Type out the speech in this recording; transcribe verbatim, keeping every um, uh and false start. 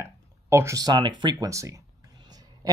ultrasonic frequency.